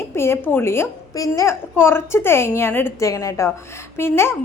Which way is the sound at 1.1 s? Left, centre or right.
Left.